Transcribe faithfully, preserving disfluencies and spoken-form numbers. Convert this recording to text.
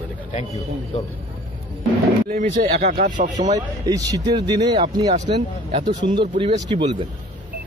Thank you. চলো। মিলেমিশে একাকার সবসময়। এই শীতের দিনে আপনি আসলেন, এত সুন্দর পরিবেশ, কি বলবেন?